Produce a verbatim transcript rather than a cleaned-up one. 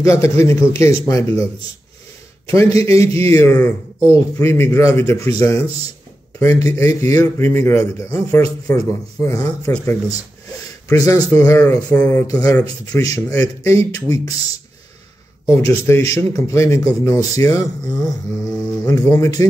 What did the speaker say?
Got a clinical case, my beloveds. twenty-eight-year-old primigravida presents, twenty-eight-year primigravida, huh? First, first one, uh-huh, first pregnancy, presents to her for to her obstetrician at eight weeks of gestation, complaining of nausea uh, uh, and vomiting.